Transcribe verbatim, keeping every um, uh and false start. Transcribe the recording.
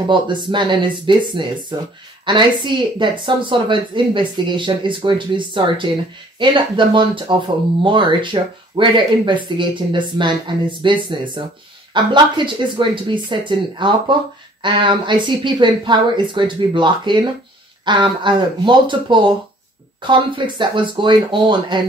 About this man and his business. And I see that some sort of an investigation is going to be starting in the month of March, where they're investigating this man and his business. A blockage is going to be setting up. Um, I see people in power is going to be blocking um, uh, multiple conflicts that was going on and.